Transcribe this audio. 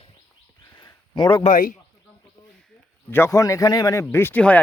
মোরগ ভাই, যখন এখানে মানে বৃষ্টি হয়।